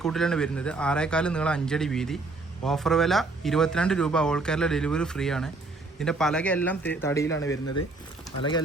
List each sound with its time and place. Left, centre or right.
0.0 s speech: centre
7.3 s speech: left